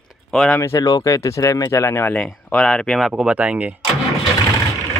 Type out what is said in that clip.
और हम इसे लो के तीसरे में चलाने वाले हैं और RPM आपको बताएंगे।